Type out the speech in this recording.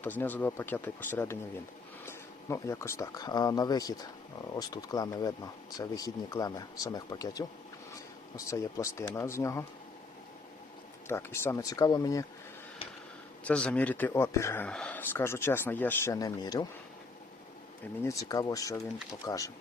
Знизу два пакети і посередині він. Ну, якось так. А на вихід, ось тут клеми видно, це вихідні клеми самих пакетів. Ось це є пластина з нього. Так, і саме цікаво мені це заміряти опір. Скажу чесно, я ще не міряв. І мені цікаво, що він покаже.